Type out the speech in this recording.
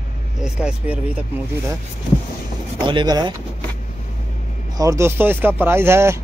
इसका स्पेयर अभी तक मौजूद है, अवेलेबल है। और दोस्तों इसका प्राइस है।